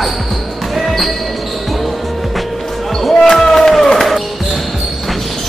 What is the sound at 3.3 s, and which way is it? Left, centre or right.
Chop, centre.